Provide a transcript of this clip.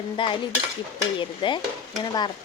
എന്തായാലും ഇത് സ്കിപ്പ് ചെയ്യരുത്. ഇങ്ങനെ.